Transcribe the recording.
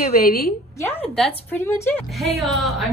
Baby. Yeah, that's pretty much it. Hey y'all, I'm